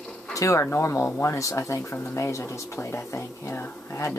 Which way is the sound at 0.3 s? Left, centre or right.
Left.